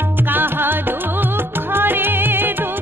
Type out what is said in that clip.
କାହା ଦୁଃଖରେ।